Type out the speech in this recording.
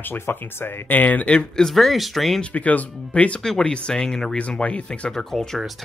Actually fucking say. And it is very strange because basically what he's saying and the reason why he thinks that their culture is